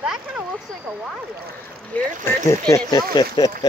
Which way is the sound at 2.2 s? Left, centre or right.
Left.